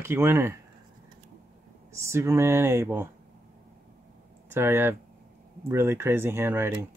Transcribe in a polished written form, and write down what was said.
Lucky winner, Superman Abel. Sorry, I have really crazy handwriting.